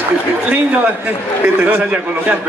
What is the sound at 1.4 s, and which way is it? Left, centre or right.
Speech, right.